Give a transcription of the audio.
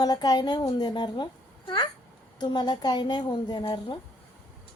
मला काय नाही होऊन देणार ना? हा? तुम्हाला काय नाही होऊन देणार ना?